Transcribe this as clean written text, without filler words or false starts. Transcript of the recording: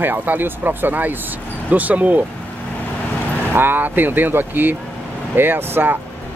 Real. Tá ali os profissionais do SAMU atendendo aqui essa